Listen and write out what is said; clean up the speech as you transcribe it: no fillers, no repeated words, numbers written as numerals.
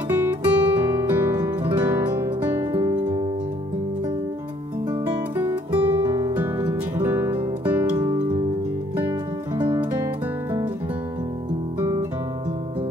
(no speech)